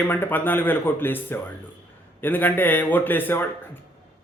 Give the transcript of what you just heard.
అంటే 14,000 కోట్లు వేసేవాళ్ళు. ఎందుకంటే ఓట్లు వేసేవాళ్ళు.